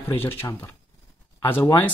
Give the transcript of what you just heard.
Pressure chamber. Otherwise,